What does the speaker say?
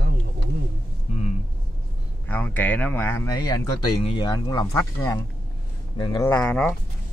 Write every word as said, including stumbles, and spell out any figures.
Ừ. Không kệ nó mà anh ấy, anh có tiền bây giờ anh cũng làm phách với anh. Đừng có la nó.